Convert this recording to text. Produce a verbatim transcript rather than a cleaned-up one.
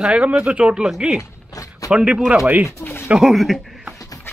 आएगा मैं तो चोट लग गई, फंडी पूरा भाई।